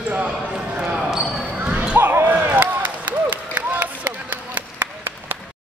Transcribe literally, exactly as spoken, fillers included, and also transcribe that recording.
Awesome.